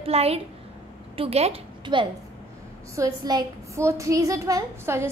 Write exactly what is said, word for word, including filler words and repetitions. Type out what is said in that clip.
Multiplied to get twelve. So it's like four threes are twelve. So I just